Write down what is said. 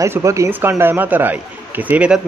Super kings කණ්ඩායම අතරයි. කෙසේ වෙතත්.